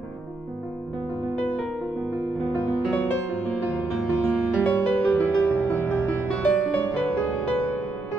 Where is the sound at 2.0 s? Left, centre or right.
Right.